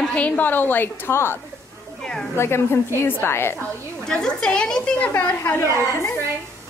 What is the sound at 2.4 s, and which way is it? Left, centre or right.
A woman's voice, left.